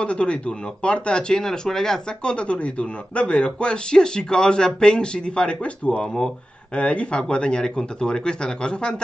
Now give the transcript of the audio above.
Contatore di turno. Porta a cena la sua ragazza, contatore di turno. Davvero, qualsiasi cosa pensi di fare quest'uomo, gli fa guadagnare contatore. Questa è una cosa fantastica.